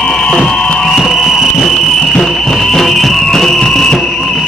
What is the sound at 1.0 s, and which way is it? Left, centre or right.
Music, centre.